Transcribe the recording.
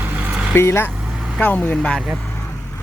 ปีละ 90,000 บาทครับ